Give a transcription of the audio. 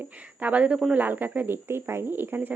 তা বাদে তো কোনো লাল কাঁকড়া দেখতেই পাইনি এখানে।